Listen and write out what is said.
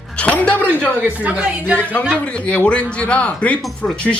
정답으로 인정하겠습니다. 정답 인정합니까? 네, 정답으로. 예, 오렌지랑 grapefruit.